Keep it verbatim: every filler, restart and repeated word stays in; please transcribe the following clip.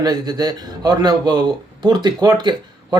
ನಡೀತಿದೆ. ಅವ್ರನ್ನ ಪೂರ್ತಿ ಕೋರ್ಟ್ಗೆ.